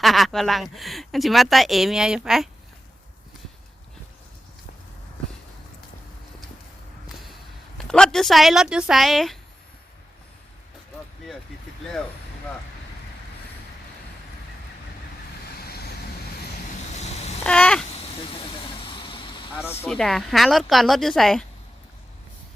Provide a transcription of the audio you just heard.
ฝรั่งมันสิมาตาเอเมียอยู่ไป รถอยู่ไสรถอยู่ไส รถเนี่ยติดแล้วนี่ว่า อ่ะ หารถก่อน สิดาหารถก่อนรถอยู่ไส